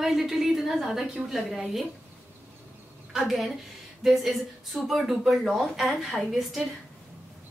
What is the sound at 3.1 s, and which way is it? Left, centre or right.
A woman's voice, centre.